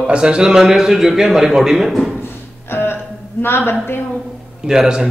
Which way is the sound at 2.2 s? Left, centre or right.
Left.